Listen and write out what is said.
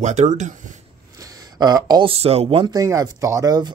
Weathered. Also, one thing I've thought of,